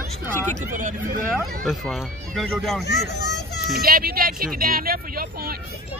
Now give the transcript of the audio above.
She kicked it for the other team. That's fine. We're going to go down here. Gabby, you got to kick it down there for your point.